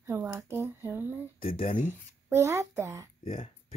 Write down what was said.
A rocking helmet? Dedenne? We have that. Yeah.